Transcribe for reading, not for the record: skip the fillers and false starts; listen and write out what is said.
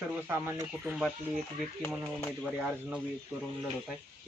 सर्वसामान्य कुटुंबातली एक व्यक्ती म्हणून उमेदवारी अर्ज नवी करून लढवत आहे.